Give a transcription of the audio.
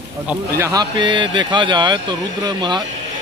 अब यहाँ पे देखा जाए तो रुद्र महा।